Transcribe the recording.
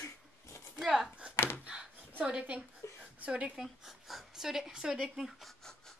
Yeah. So addicting. So addicting. So addicting.